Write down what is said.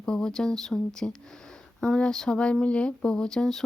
প্রবচন শুনছে। আমরা সবাই মিলে প্রবচন।